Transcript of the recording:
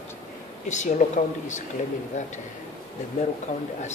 Isiolo County is claiming that the Meru County has